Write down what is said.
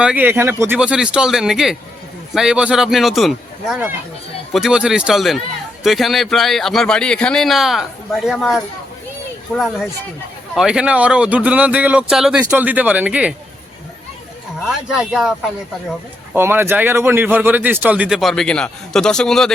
আপনারা কি এখানে প্রতি বছর স্টল দেন নাকি, না এবছর আপনি নতুন? না না, প্রতি বছর। প্রতি বছর স্টল দেন। তো এখানে প্রায় আপনার বাড়ি এখানেই না? বাড়ি আমার কুলান হাই স্কুল। ও, এখানে আরো দূর দূরান্ত থেকে লোক চাইলেও তো স্টল দিতে পারে নাকি? হ্যাঁ, জায়গা পালে পারে হবে। ও, মানে জায়গার উপর নির্ভর করে যে স্টল দিতে পারবে কিনা। তো দর্শক বন্ধুরা।